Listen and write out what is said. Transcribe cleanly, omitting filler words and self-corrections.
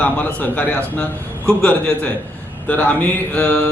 आम्हाला सहकार्य असणं खूप गरजेचं आहे. तर आम्ही